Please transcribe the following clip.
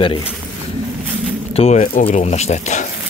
To je ogromna šteta.